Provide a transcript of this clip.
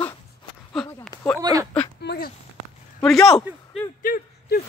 Oh my god. Oh my god. Oh my god. Where'd he go? Dude, dude, dude, dude.